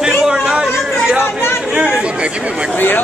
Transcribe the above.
People are not here to be helping the community. Okay, give me a mic.